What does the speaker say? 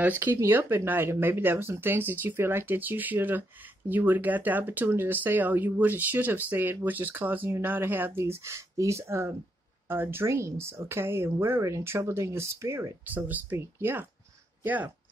It's keeping you up at night, and maybe there were some things that you feel like that you would have got the opportunity to say, or you should have said, which is causing you now to have these dreams, okay, and worried and troubled in your spirit, so to speak. Yeah, yeah.